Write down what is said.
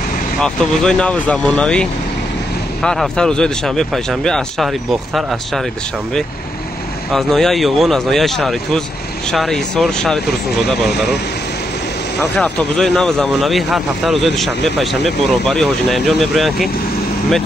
Автобусҳои нави замонавӣ ҳар ҳафта рӯзҳои душанбе, панҷшанбе аз шаҳри Бохтар, аз шаҳри Душанбе, аз ноҳияи Ёвон, аз ноҳияи шаҳри Туз, шаҳри Ҳисор, шаҳри Турсунзода, бародаро. Ҳамхел автобусҳои нави замонавӣ ҳар ҳафта рӯзҳои душанбе, панҷшанбе бо роҳбарии Ҳоҷи Наимҷон мебироянд, ки.